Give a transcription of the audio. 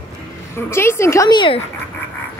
Jason, come here.